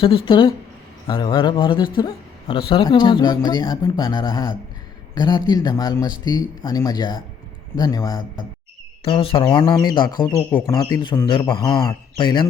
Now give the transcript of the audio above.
दिसतं रे. अरे वा रे, भारी दिसतं रे. अरे सरक रे आजच्या बाजूला. ब्लॉगमध्ये आपण पाहणार आहात घरातील धमाल, मस्ती आणि मजा. धन्यवाद. तर सर्वांना मी दाखवतो कोकणातील सुंदर पहाट. पहिल्यांदा.